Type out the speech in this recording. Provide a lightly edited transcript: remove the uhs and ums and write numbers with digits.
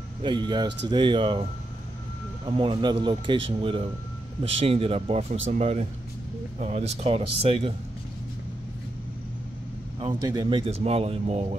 Hey, you guys, today I'm on another location with a machine that I bought from somebody. This is called a Sega. I don't think they make this model anymore.